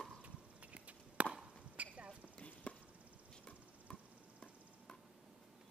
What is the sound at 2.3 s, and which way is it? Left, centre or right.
Chop, left.